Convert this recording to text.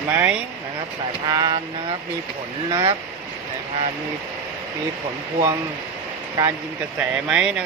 ไหมนะครับ สายพานนะครับมีผลนะครับ สายพาน มีผลพวง การกินกระแสไหมนะ